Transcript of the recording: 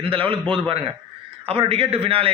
எந்த லெவலுக்கு போகுது பாருங்க. அப்புறம் ticket to finale.